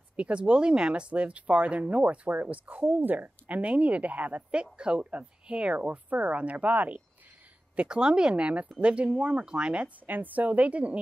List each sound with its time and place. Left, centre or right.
0.1 s speech: right
7.7 s speech: right
10.0 s speech: right